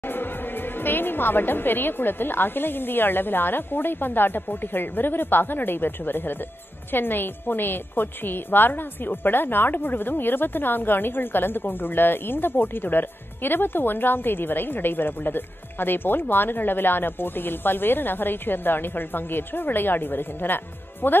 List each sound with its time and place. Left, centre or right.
0.0 s a woman's voice: left